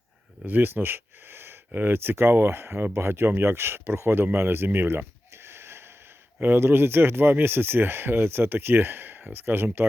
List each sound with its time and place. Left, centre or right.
0.4 s speech: right